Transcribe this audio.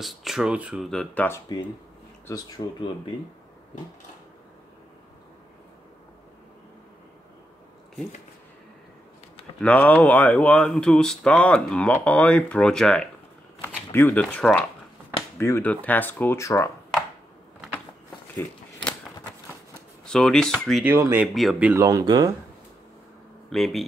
Just throw to the dustbin. Just throw to a bin. Okay. Now I want to start my project. Build the truck. Build the Tesco truck. Okay. So this video may be a bit longer. Maybe.